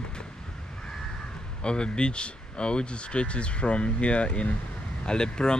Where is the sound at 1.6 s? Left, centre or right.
Left.